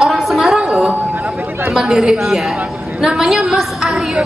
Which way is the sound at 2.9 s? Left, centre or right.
Centre.